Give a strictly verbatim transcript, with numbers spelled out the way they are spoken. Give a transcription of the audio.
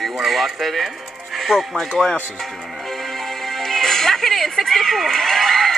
You want to lock that in? Broke my glasses doing that. Lock it in, sixty-four.